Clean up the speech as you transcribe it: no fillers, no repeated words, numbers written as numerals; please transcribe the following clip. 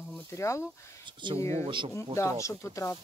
Матеріалу. Це умова, щоб потрапити. Да, щоб потрапити.